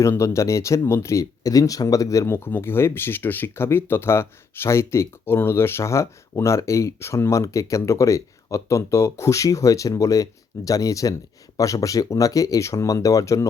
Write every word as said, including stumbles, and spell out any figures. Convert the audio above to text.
অভিনন্দন জানিয়েছেন মন্ত্রী। এদিন সাংবাদিকদের মুখোমুখি হয়ে বিশিষ্ট শিক্ষাবিদ তথা সাহিত্যিক অরুণোদয় সাহা ওনার এই সম্মানকে কেন্দ্র করে অত্যন্ত খুশি হয়েছেন বলে জানিয়েছেন। পাশাপাশি ওনাকে এই সম্মান দেওয়ার জন্য।